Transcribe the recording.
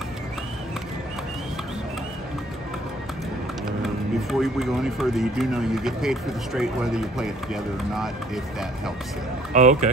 Before we go any further, you do know you get paid for the straight whether you play it together or not, if that helps you. Oh, okay.